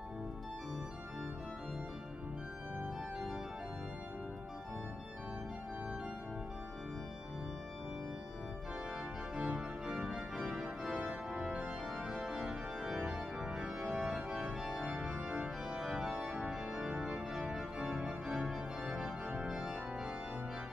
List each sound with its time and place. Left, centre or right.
9.3 s organ: centre
13.7 s organ: right
14.3 s organ: centre
16.9 s organ: right
17.3 s organ: centre